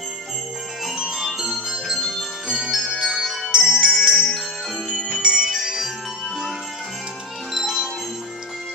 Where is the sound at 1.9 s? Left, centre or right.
Centre.